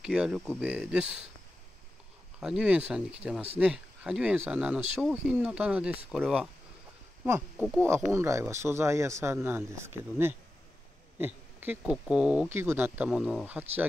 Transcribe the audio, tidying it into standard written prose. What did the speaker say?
木屋緑兵衛です。羽生園さんに来てますね。羽生園さんの商品の棚です。これは。まあ、ここは本来は素材屋さんなんですけどね。結構こう大きくなったものを鉢上